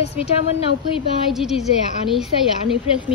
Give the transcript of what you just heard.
प्रेसमिता मोननाव फैबाय, दिदि जाया आनै जायो, आनै।